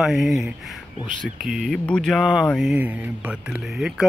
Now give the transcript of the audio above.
उसकी बुझाएं, बदले।